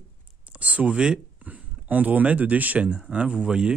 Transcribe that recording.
Sauver Andromède des chaînes, hein, vous voyez.